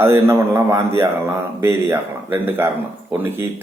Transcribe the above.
அது என்ன பண்ணலாம், வாந்தி ஆகலாம், பேதி ஆகலாம். ரெண்டு காரணம். ஒன்று ஹீட்.